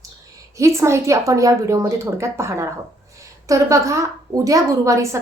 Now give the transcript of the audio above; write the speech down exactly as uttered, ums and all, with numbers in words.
हीच माहिती आपण या व्हिडिओमध्ये थोडक्यात पाहणार आहोत. तर बघा, उद्या गुरुवारी.